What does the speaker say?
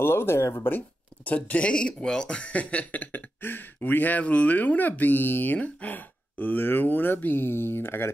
Hello there, everybody. Today, well, we have Luna Bean. Luna Bean. I got a